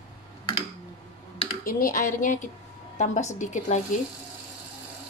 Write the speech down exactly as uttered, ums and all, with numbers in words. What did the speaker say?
Ini airnya kita tambah sedikit lagi.